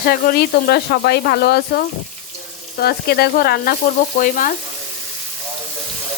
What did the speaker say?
আশা করি তোমরা সবাই ভালো আছো। তো আজকে দেখো রান্না করব কই মাছ।